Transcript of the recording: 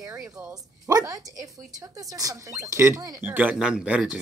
Variables. What? But if we took the circumference of the planet Kid, you got nothing better to